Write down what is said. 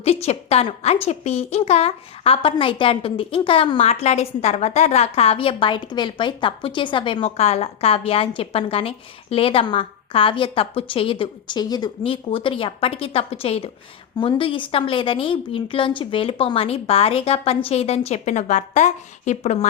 చెప్తాను అని చెప్పి ఇంకా అపర్ణ అయితే అంటుంది. ఇంకా మాట్లాడేసిన తర్వాత కావ్య బయటికి వెళ్ళిపోయి తప్పు చేసావేమో కావ్య అని చెప్పాను. కానీ లేదమ్మా, కావ్య తప్పు చెయ్యదు, నీ కూతురు ఎప్పటికీ తప్పు చేయదు. ముందు ఇష్టం లేదని ఇంట్లోంచి వెళ్ళిపోమని భార్యగా పని చేయదని చెప్పిన భర్త ఇప్పుడు.